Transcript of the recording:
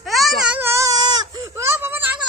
ও বাবা।